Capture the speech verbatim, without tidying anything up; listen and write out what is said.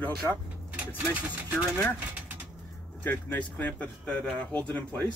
To hook up. It's nice and secure in there. It's got a nice clamp that, that uh, holds it in place.